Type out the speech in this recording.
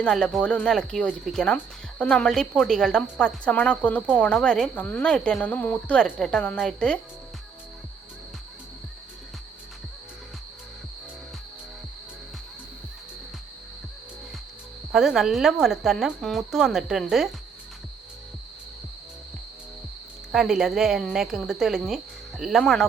നല്ലപോലെ ഒന്ന് ഇളക്കി യോജിപ്പിക്കണം. അപ്പം നമ്മളുടെ ഈ പൊടികളുടെ പച്ചമണമൊക്കെ ഒന്ന് പോണ വരെ നന്നായിട്ട് തന്നെ ഒന്ന് മൂത്ത് വരട്ടെ കേട്ടോ, നന്നായിട്ട്. അത് നല്ല പോലെ തന്നെ മൂത്ത് വന്നിട്ടുണ്ട്. കണ്ടില്ലേ, അതിലെ എണ്ണയൊക്കെ ഇങ്ങോട്ട് തെളിഞ്ഞ് നല്ല മണം.